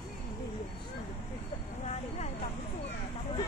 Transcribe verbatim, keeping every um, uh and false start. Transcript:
啊，你看挡不住呢，挡不住。